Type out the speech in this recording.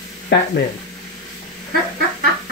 Batman.